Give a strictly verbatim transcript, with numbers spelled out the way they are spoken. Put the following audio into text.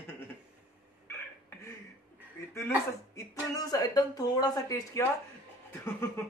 इतना सा इतना सा एकदम थोड़ा सा टेस्ट किया तो।